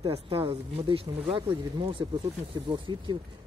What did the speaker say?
Та в медичному закладі відмовився присутності двох свідків.